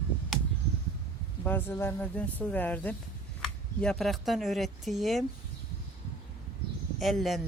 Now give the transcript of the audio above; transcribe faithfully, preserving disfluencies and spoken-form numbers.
Bazılarına dün su verdim. Yapraktan ürettiğim ellenler.